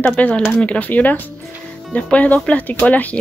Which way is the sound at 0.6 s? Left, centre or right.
Left.